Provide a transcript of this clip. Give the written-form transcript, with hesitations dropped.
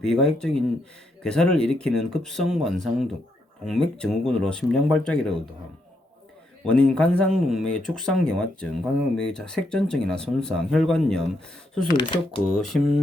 비가역적인 괴사를 일으키는 급성관상동맥 증후군으로 심장발작이라고도 함. 원인 관상동맥의 죽상경화증, 관상동맥의 색전증이나 손상, 혈관염, 수술 쇼크,